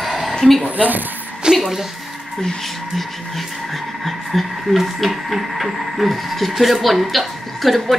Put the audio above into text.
Es mi gordo. Es mi gordo. Es que eres bonito, es que eres bonito.